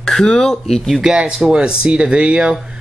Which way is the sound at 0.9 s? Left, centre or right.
Centre.